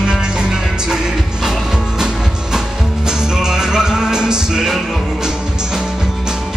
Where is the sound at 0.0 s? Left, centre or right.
Centre.